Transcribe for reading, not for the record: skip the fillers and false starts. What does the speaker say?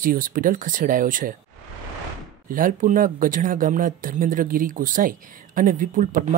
Hospital ખસેડાયો છે. લાલપુરના ગજણા ગામના ધર્મેન્દ્રગીરી ગોસાઈ અને વિપુલ પરમાર.